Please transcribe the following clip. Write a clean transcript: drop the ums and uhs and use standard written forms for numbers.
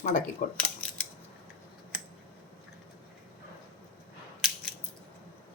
മടക്കി കൊടുക്കാം.